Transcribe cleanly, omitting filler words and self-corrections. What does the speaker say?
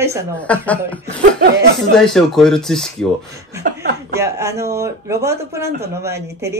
者の、出題者を超える知識を。いや、ロバート・プラントの前にテリ